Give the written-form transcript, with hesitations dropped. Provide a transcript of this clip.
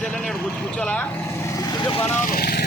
ఇక్కడ కూర్చోాలా? కూర్చుంటే పని అవ్వదు.